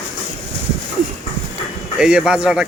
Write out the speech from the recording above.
এই যে বাজরাটা।